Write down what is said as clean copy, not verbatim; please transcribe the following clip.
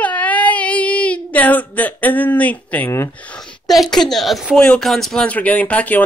I doubt that anything that could foil Khan's plans for getting Pakyo